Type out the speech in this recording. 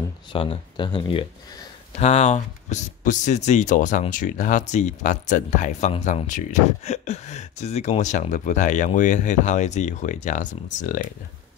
算了，这很远。他不是自己走上去，他自己把整台放上去的，就是跟我想的不太一样。我以为他会自己回家什么之类的。